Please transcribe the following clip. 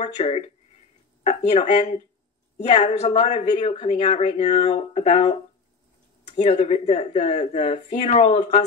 Tortured, you know, and yeah, there's a lot of video coming out right now about, you know, the funeral of.